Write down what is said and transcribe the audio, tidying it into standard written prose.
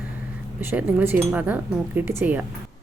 പക്ഷേ നിങ്ങൾ ചെയ്യുമ്പോൾ അത് നോക്കിയിട്ട് ചെയ്യുക.